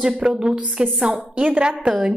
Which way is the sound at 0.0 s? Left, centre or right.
Centre.